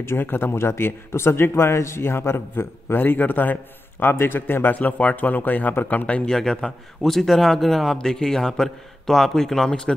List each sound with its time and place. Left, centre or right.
0.2 s a man's voice: left
4.7 s speech: left
6.0 s speech: left
7.0 s a man's voice: centre